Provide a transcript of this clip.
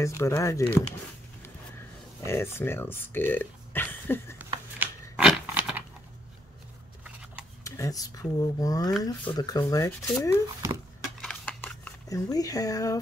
But I do. It smells good. Let's pull one for the collective. And we have